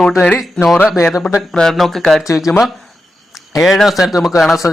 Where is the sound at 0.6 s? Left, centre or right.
Centre.